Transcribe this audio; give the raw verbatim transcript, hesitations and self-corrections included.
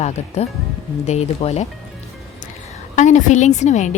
ഭാഗത്ത് ദേ ഇതുപോലെ. അങ്ങനെ ഫില്ലിങ്സിന് വേണ്ടി.